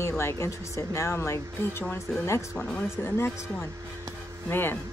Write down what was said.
Like interested. Now I'm like, bitch, I want to see the next one. I want to see the next one. Man.